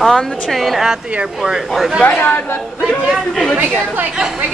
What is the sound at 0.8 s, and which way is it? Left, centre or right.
Speech, centre.